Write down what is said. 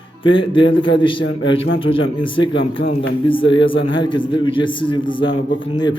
Ve değerli kardeşlerim, Ercüment Hocam Instagram kanalından bizlere yazan herkese de ücretsiz yıldızname bakımını yapıyoruz.